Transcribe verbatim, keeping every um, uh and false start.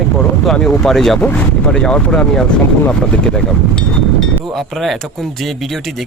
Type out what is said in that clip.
বড়। তো আমি ওপারে যাব, এপারে যাওয়ার পরে আমি সম্পূর্ণ আপনাদেরকে দেখাবো। তো আপনারা এতক্ষণ যে ভিডিওটি।